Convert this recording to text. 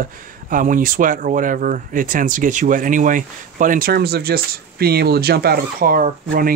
When you sweat or whatever, it tends to get you wet anyway. But in terms of just being able to jump out of a car, running